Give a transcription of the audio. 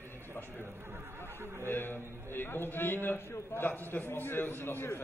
Qui marche plus, et Gondeline, d'artistes français aussi dans cette.